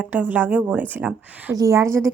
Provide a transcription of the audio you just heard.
একটা ভ্লগেও বলেছিলাম। রিয়ার যদি।